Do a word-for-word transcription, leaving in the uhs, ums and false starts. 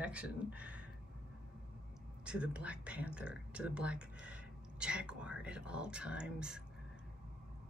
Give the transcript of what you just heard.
Connection to the Black Panther, to the Black Jaguar at all times.